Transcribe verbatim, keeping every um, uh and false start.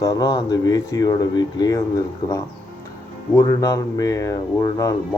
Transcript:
அந்த வேசியோட வீட்லேயே வந்து இருக்கிறான். ஒரு நாள் மே ஒரு நாள்.